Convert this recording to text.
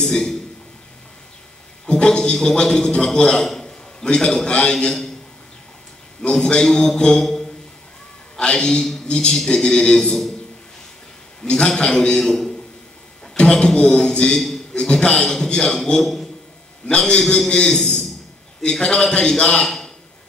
Kuko igikorwa turiko turakora muri kano kanya, novuga yuko ari nk'icitegererezo, ni nk'akarorero tuba tugombye gutanga kugira ngo namwebwe mwese, eka n'abatari ngaha.